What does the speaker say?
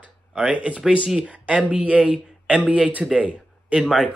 All right, it's basically NBA Today in Minecraft.